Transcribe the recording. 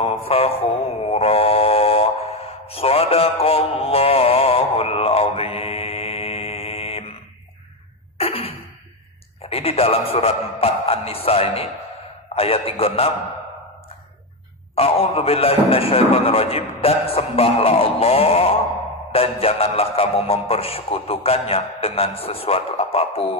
fakhura. Sadaqallahul azim. Jadi di dalam surat 4 An-Nisa ini ayat 36, A'udzubillahi minasyaitonirrajim, dan sembahlah Allah dan janganlah kamu mempersekutukannya dengan sesuatu apapun.